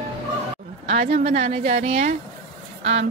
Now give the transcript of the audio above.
आज हम बनाने जा रहे हैं आम।